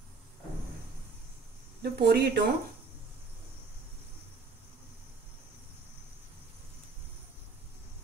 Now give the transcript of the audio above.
இது பொரியட்டும்.